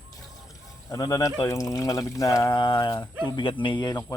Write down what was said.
Ano na lang to, yung malamig na tubig at may yelong.